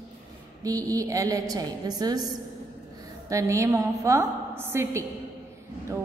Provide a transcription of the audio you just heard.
Delhi. This is the name of a city. तो